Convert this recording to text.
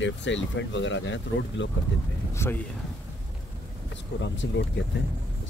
Left से elephant वगैरह जाए तो रोड ब्लॉक कर देते हैं। सही है। इसको राम सिंह रोड कहते हैं।